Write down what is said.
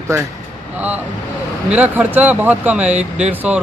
है? मेरा खर्चा बहुत कम है, 100-150।